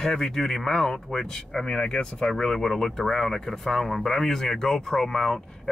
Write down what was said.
Heavy duty mount, which, I mean, I guess if I really would have looked around, I could have found one, but I'm using a GoPro mount.